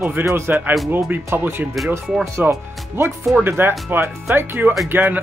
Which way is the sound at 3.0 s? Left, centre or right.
Right.